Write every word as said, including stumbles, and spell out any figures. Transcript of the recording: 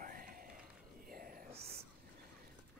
Yes.